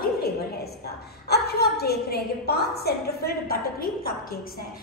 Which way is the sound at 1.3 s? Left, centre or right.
Left.